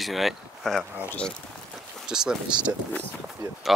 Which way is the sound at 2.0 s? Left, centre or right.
Centre.